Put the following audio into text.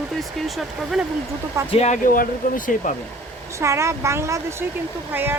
দ্রুত স্ক্রিনশট করবেন এবং দ্রুত পাঠিয়ে যে আগে অর্ডার করবে সেই পাবেন। সারা বাংলাদেশে কিন্তু ভাইয়ার।